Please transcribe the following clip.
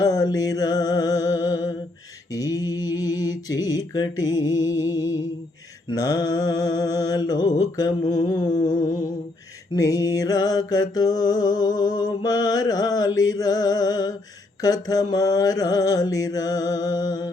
మారాలిరా. ఈ చీకటి నా లోకము నీరాకతో మారాలిరా, కథ మారాలిరా.